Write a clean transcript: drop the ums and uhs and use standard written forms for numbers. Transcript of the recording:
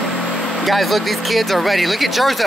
Guys, look, these kids are ready. Look at Jerzo.